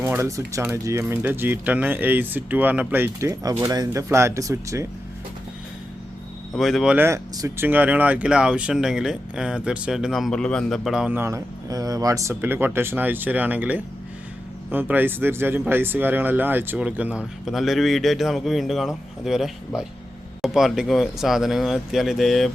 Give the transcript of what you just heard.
Model സ്വിച്ചാണ് GMന്റെ G10 Ace 2 പറഞ്ഞ plate, അതുപോലെ അതിന്റെ ഫ്ലാറ്റ് സ്വിച്ച്. അപ്പോൾ ഇതുപോലെ സ്വിച്ചും കാര്യങ്ങളും ആർക്കെങ്കിലും ആവശ്യമുണ്ടെങ്കിൽ തീർച്ചയായിട്ടും നമ്പറിൽ ബന്ധപ്പെടാവുന്നതാണ്. വാട്സപ്പിൽ കൊട്ടേഷൻ അയച്ചു തരികയാണെങ്കിൽ നമ്മൾ പ്രൈസ് തീർച്ചയായിട്ടും പ്രൈസ് കാര്യങ്ങളെല്ലാം അയച്ചു കൊടുക്കുന്നതാണ്. അപ്പോൾ നല്ലൊരു വീഡിയോ ആയിട്ട് നമുക്ക് വീണ്ടും കാണാം. അതുവരെ ബൈ. പാർട്ടിക്ക് സാധനങ്ങൾ എത്തിയാൽ ഇതേ.